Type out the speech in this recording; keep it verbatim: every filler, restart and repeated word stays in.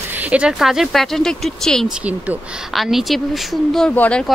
এটার কাজের প্যাটার্নটা একটু চেঞ্জ কিন্তু, আর নিচে এভাবে সুন্দর বর্ডার।